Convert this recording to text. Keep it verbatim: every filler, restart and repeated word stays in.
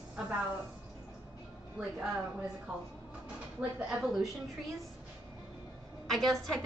About like uh what is it called? Like the evolution trees. I guess.